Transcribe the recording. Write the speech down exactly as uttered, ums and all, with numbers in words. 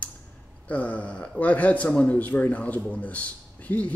Uh, well, I've had someone who's very knowledgeable in this. He,